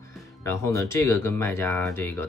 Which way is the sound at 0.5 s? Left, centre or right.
Centre.